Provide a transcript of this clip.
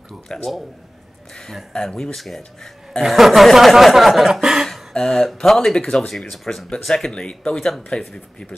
Cool. Whoa. Yeah. And we were scared. Partly because obviously it was a prison, but secondly, but we've done play for a few prisons.